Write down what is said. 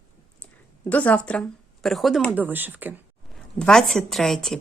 До завтра. Переходимо до вишивки. 23.